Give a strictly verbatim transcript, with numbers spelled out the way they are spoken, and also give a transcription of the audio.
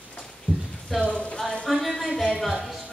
So I pondered my bed while each.